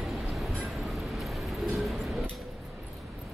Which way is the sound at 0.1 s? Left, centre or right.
Centre.